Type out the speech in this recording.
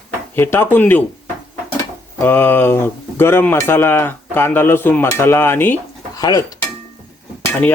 हे टाकून देऊ. गरम मसाला, कांदा लसूण मसाला आणि हळद. आणि.